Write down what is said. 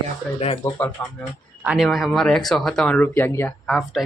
આપણે direct Gopal farm. આની અમારા 157 રૂપિયા ગયા હાફ ટાઈમ.